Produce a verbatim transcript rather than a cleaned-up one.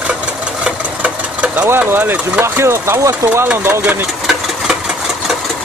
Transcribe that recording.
Давай, вале, جمواخي دعوة توالون دوغني.